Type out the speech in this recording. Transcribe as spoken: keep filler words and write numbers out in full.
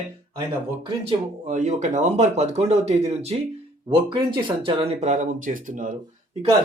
ఆయన వక్రించి ఈ యొక్క నవంబర్ పదకొండవ తేదీ నుంచి వక్రించి సంచారాన్ని ప్రారంభం చేస్తున్నారు. ఇక.